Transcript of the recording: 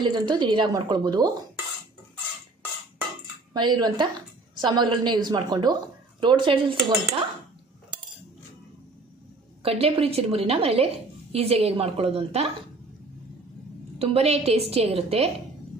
ಇದಂತೂ ದಿಢೀರಾಗಿ ಮಾಡ್ಕೊಳ್ಬೋದು. ಮನೇಲಿರುವಂಥ ಸಾಮಗ್ರಿಗಳನ್ನೇ ಯೂಸ್ ಮಾಡಿಕೊಂಡು ರೋಡ್ ಸೈಡಲ್ಲಿ ಸಿಗುವಂಥ ಕಡಲೆಪುರಿ ಚಿರುಮುರಿನ ಮನೇಲೆ ಈಸಿಯಾಗಿ ಹೇಗೆ ಮಾಡ್ಕೊಳ್ಳೋದು ಅಂತ ತುಂಬಾ ಟೇಸ್ಟಿಯಾಗಿರುತ್ತೆ.